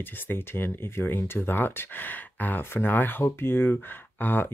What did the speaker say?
To stay tuned if you're into that. For now, I hope you